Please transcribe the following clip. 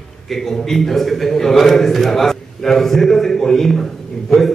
Que compitan, que lo hagan desde la base. Las recetas de Colima impuestas.